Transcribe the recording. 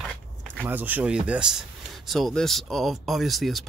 Might as well show you this. So this obviously is